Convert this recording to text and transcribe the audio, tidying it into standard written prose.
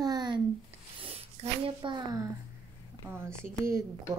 Kaya pa. Oh, sige.